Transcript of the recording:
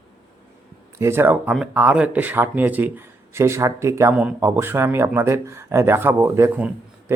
এছাড়াও আমি আরও একটি শার্ট নিয়েছি, সেই শার্টটি কেমন অবশ্যই আমি আপনাদের দেখাবো, দেখুন। তো।